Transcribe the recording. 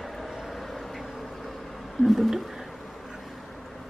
ನೋಡ್ಬಿಟ್ಟು.